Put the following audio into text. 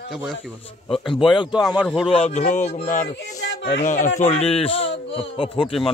তেওঁৰ বয়স কিমান? বয়সটো আমাৰ সৰু, ধৰক আপোনাৰ 40-40 মান।